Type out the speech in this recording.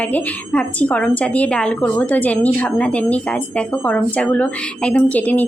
আগে ভাবছি করমচা দিয়ে ডাল করব, তো যেমনি ভাবনা তেমনি কাজ। দেখো করমচাগুলো একদম কেটে নিচ্ছি।